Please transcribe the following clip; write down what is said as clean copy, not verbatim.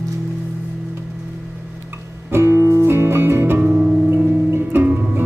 (no speech)